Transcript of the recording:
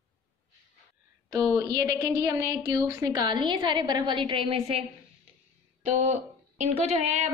तो ये देखें जी, हमने क्यूब्स निकाल लिए सारे बर्फ़ वाली ट्रे में से। तो इनको जो है अब।